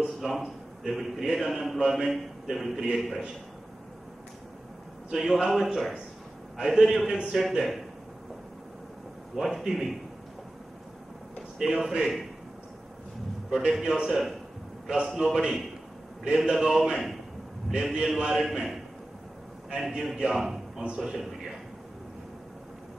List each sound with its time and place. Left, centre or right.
0.2 s a man's voice: centre
5.1 s a man's voice: centre
7.1 s a man's voice: centre
7.3 s a man's voice: centre
9.3 s a man's voice: centre
11.5 s a man's voice: centre
13.5 s a man's voice: centre
19.8 s a man's voice: centre